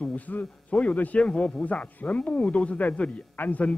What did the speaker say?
祖师，所有的仙佛菩萨，全部都是在这里安身。